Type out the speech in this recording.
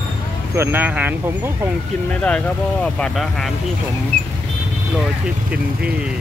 ส่วนอาหารผมก็คงกินไม่ได้ครับเพราะว่าบัตรอาหารที่ผม โลชิตกินที่